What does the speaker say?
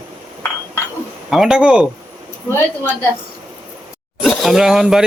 আমারটা কো। আমরা এখন বাড়ি।